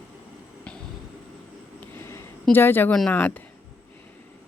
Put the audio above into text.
Joy Jagannath.